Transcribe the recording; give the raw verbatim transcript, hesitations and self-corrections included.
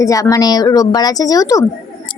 যা মানে রোববার আছে যেহেতু।